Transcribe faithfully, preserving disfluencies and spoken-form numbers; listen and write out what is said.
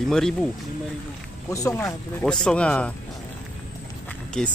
lima ribu. lima ribu. Kosong lah. Kosong lah. Okey.